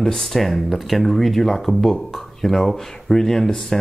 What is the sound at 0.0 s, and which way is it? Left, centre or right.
Speech, centre.